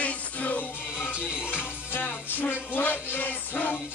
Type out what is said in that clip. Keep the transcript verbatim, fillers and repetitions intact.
Two. Now trick what, let's who?